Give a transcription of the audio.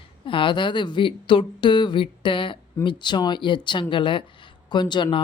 அதாவது தொட்டு விட்ட மிச்சம் எச்சங்களை கொஞ்சம் நான்.